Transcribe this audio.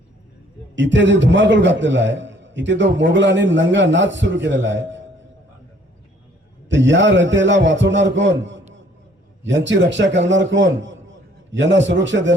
इथे जे धुमाकूळ घातलेला आहे, इथे तो मोगलाने नंगा नाच सुरू केलेला आहे, तर या रयतेला वाचवणार कोण? यांची रक्षा करणार कोण? यांना सुरक्षा देणार?